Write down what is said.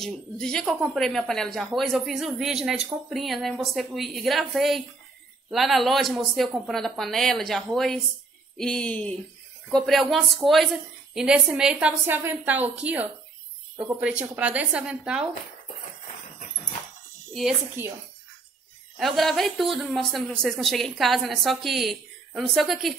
Do dia que eu comprei minha panela de arroz, eu fiz um vídeo, né, de comprinhas, né? Mostrei e gravei lá na loja, mostrei eu comprando a panela de arroz e comprei algumas coisas. E nesse meio tava esse avental aqui, ó. Eu tinha comprado esse avental e esse aqui, ó. Aí eu gravei tudo mostrando pra vocês quando eu cheguei em casa, né? Só que eu não sei o que